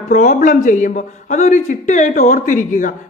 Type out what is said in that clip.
Problem ചെയ്യുമ്പോൾ അതൊരു ചിട്ടയായിട്ട് ഓർത്തിരിക്കുക.